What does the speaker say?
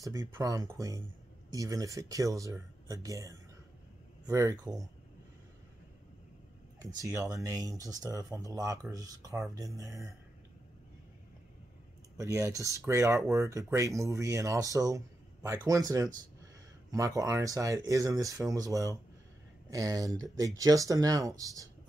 To be prom queen, even if it kills her again. Very cool. You can see all the names and stuff on the lockers carved in there. But yeah, just great artwork, a great movie, and also, by coincidence, Michael Ironside is in this film as well. And they just announced